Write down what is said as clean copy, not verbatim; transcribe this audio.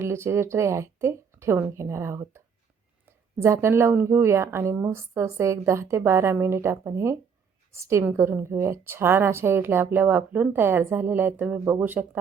इडलीचे जे ट्रे आहेत ते ठेवून घेणार आहोत. झाकण लावून घेऊया आणि मस्त असं एक 10 ते 12 मिनिट आपण हे स्टीम करून घेऊया. छान अशा इडल्या आपल्या वाफलून तयार झालेल्या आहेत, तुम्ही बघू शकता.